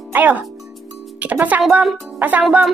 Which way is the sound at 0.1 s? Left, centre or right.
Right.